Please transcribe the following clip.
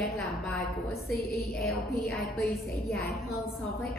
Làm bài của CELPIP sẽ dài hơn so với.